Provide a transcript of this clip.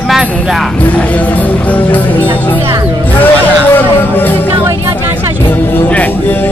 慢的啦。我一定要加下去。对。